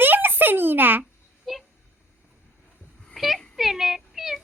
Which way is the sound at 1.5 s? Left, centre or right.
Centre.